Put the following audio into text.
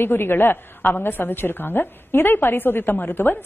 அறிகுறிகளை அவங்க சந்திச்சிருக்காங்க. இதை பரிசோதித்த மருத்துவர்